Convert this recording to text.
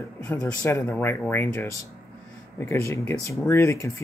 they're set in the right ranges, because you can get some really confusing.